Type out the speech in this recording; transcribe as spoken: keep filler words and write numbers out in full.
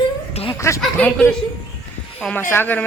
ઢોકરસ ઢોકરસ. આમાં સાગર.